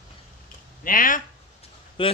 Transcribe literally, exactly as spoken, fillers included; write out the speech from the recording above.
Now,